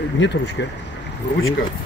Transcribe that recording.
Нет ручки? Ручка.